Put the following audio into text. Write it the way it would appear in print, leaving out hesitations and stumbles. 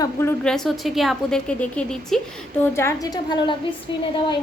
সবগুলো ড্রেস হচ্ছে গিয়ে আপুদেরকে দেখিয়ে দিচ্ছি। তো যার যেটা ভালো লাগবে স্ক্রিনে দেওয়া।